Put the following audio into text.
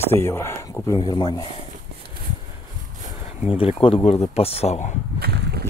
300 евро. Куплен в Германии. Недалеко от города Пассау.